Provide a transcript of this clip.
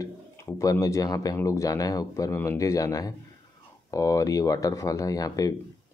ऊपर में जहाँ पे हम लोग जाना है, ऊपर में मंदिर जाना है। और ये वाटरफॉल है यहाँ पे।